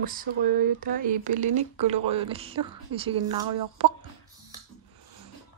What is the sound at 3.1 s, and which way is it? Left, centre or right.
Speech, right.